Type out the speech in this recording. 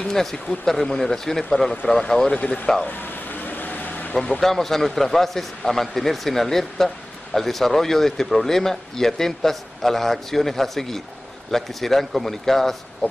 Dignas y justas remuneraciones para los trabajadores del Estado. Convocamos a nuestras bases a mantenerse en alerta al desarrollo de este problema y atentas a las acciones a seguir, las que serán comunicadas.